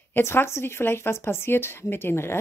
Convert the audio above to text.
Jetzt fragst du dich vielleicht, was passiert mit den